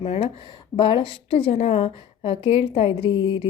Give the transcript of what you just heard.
ಮಾಡೋಣ. ಭಾಳಷ್ಟು ಜನ ಕೇಳ್ತಾ ಇದ್ರಿ ಈ.